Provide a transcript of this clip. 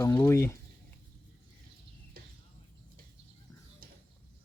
ต้องลุย